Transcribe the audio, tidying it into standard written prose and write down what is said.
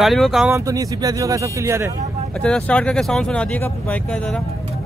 गाड़ी में काम वाम तो नहीं, CPI वगैरह सब क्लियर है। अच्छा स्टार्ट करके साउंड सुना दिएगा बाइक का ज़रा।